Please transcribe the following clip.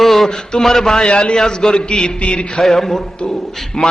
তোমার ভাই আলী আসগর কি তীর খায়া মরতো?